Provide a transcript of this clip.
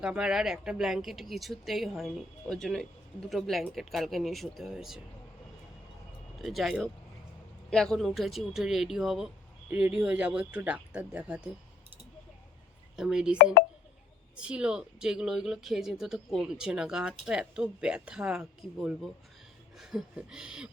আমার আর একটা ব্ল্যাঙ্কেট কিছুতেই হয়নি, ওর জন্য দুটো ব্ল্যাঙ্কেট কালকে নিয়ে শুতে হয়েছে। তো যাই হোক, এখন উঠেছি, উঠে রেডি হব, রেডি হয়ে যাব একটু ডাক্তার দেখাতে। মেডিসিন ছিল যেগুলো, ওইগুলো খেয়ে যেত তো কমছে না, গা হাত পা এত ব্যথা কি বলবো।